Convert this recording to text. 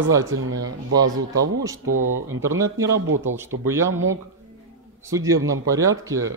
Доказательную базу того, что интернет не работал, чтобы я мог в судебном порядке.